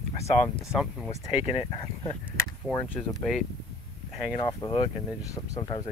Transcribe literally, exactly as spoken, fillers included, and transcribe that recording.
I saw something was taking it, four inches of bait hanging off the hook, and they just sometimes they.